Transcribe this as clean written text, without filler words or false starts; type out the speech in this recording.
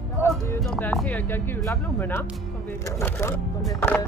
Jag hade ju de där höga gula blommorna som vi tog på. De heter